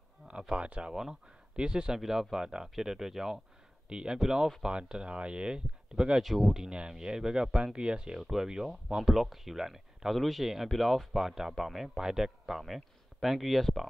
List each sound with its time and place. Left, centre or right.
0.3 s speech: centre
6.2 s speech: centre